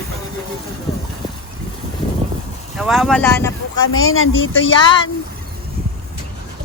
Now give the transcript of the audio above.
Nawawala na po kami. Nandito yan.